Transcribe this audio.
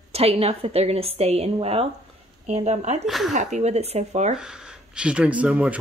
Tight enough that they're going to stay in well. And I think I'm happy with it so far. She's drinking so much